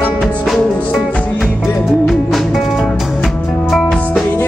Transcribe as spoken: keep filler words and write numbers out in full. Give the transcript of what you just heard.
Spousty příběhů. Stejně.